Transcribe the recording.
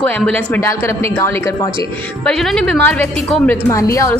को एम्बुलेंस में डालकर अपने गांव लेकर पहुंचे। परिजनों ने बीमार व्यक्ति को मृत मान लिया और।